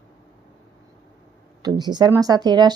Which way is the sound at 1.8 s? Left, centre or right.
Centre.